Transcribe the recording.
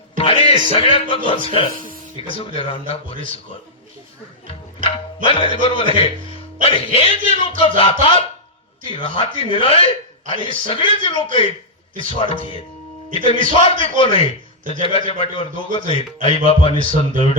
आणि सगळ्यात महत्वाचं ते कसं म्हणजे रांडा पोरे सकल म्हणलं ते बरोबर आहे. पण हे जे लोक जातात ती राहती निराळे आणि हे सगळे जे लोक आहेत ते स्वार्थी आहेत. इथे निस्वार्थी कोण आहे? तर जगाच्या पाठीवर दोघच आहेत, आई बाप आणि संत.